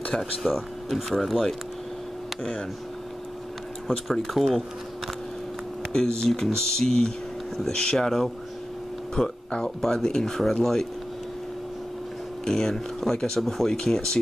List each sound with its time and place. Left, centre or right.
0.1 s speech: centre
3.8 s speech: centre
5.9 s speech: centre
9.2 s speech: centre
9.8 s speech: centre
12.4 s speech: centre